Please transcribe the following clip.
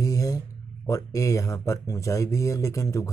भी है और ये यहाँ पर ऊंचाई भी है, लेकिन जो।